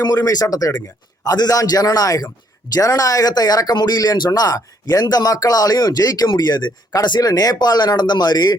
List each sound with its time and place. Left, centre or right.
0.0 s a man's voice: left